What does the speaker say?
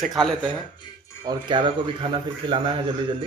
खा लेते हैं और क्यारा को भी खाना फिर खिलाना है जल्दी जल्दी।